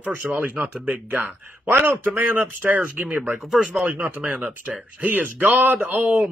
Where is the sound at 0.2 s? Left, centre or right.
Right.